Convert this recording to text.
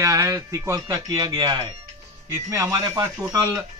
है, सीक्वेंस का किया गया है। इसमें हमारे पास टोटल